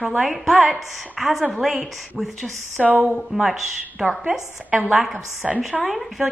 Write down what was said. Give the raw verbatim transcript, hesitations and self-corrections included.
Light. But as of late, with just so much darkness and lack of sunshine, I feel like